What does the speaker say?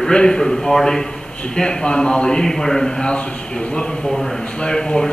Ready for the party. She can't find Molly anywhere in the house, so she goes looking for her in the slave quarters.